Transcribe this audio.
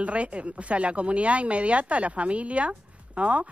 O sea, la comunidad inmediata, la familia, ¿no?